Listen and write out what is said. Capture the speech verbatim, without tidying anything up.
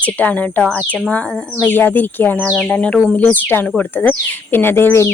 വെച്ചിട്ടാണ് കേട്ടോ. അച്ഛമ്മ വയ്യാതിരിക്കുകയാണ്, അതുകൊണ്ട് തന്നെ റൂമിൽ വെച്ചിട്ടാണ് കൊടുത്തത്. പിന്നെ അതേ.